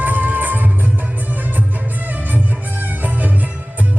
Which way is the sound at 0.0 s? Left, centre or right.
Right.